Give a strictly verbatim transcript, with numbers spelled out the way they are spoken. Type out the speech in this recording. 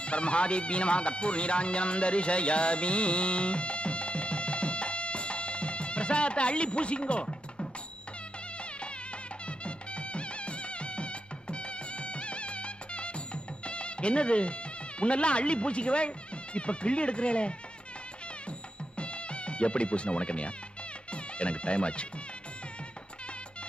மகாதேவி நம கற்பூர நீராஞ்சனம் தரிசயாமி. பிரசாதத்தை அள்ளி பூசிங்கோ. என்னது முன்னெல்லாம் அள்ளி பூசிக்கவே இப்ப கிள்ளி எடுக்கிறேளே. எப்படி பூசின உனக்கு என்னையா? எனக்கு டைம் ஆச்சு.